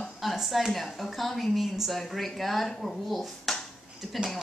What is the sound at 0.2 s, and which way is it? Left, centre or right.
A woman's voice, centre.